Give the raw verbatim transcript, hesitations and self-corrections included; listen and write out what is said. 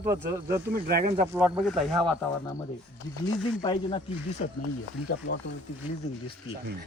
महत्वाचं, जर तुम्ही ड्रॅगनचा प्लॉट बघितला, ह्या वातावरणामध्ये जी ग्लिजिंग पाहिजे ना ती दिसत नाहीये. तुमच्या प्लॉटवर ती ग्लिजिंग दिसते.